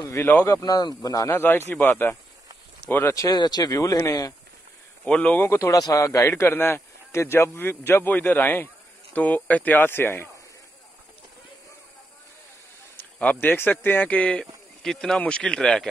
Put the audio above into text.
Vlog अपना बनाना जाहिर सी बात है, और अच्छे अच्छे व्यू लेने हैं और लोगों को थोड़ा सा गाइड करना है कि जब वो इधर आएँ तो एहतियात से आएँ। आप देख सकते हैं कि कितना मुश्किल ट्रैक है।